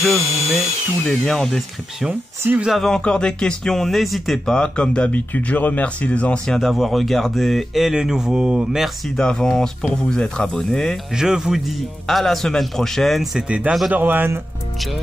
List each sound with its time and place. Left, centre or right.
0.0 s drill: centre
1.0 s speech: centre
2.9 s speech: centre
3.6 s speech: centre
4.5 s speech: centre
5.1 s speech: left
6.4 s speech: centre
6.7 s speech: centre
8.8 s speech: centre
11.1 s a man's voice: centre
11.6 s speech: centre
13.4 s speech: centre
13.9 s a man's voice: right